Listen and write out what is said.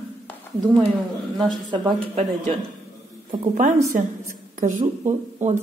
Думаю, нашей собаке подойдет. Покупаемся, скажу отзыв.